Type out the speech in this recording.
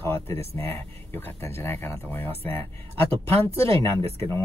変わってですね、良かったんじゃないかなと思いますね。あと、パンツ類なんですけども、